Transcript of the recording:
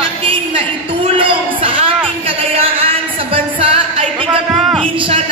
Malaking naitulong sa ating kalayaan sa bansa ay tiga-probinsya.